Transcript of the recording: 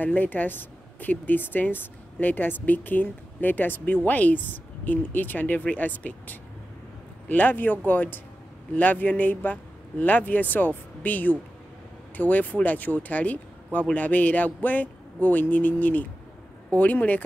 Let us keep distance, let us be keen, let us be wise in each and every aspect. Love your God, love your neighbor, love yourself, be you. Teweefuula ky'otali, wabula beera gwe, gwe wennyini nnyini. Oli muleka.